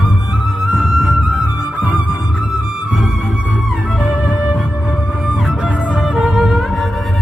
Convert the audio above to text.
(no speech)